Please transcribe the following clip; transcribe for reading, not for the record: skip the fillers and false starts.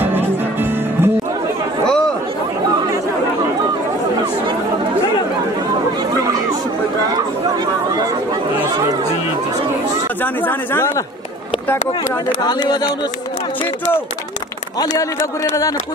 जाने जाने जाने। खुट्टाको कुराले ताली बजाउनुस्। छिटो। अलि अलि डकुरेर जानु।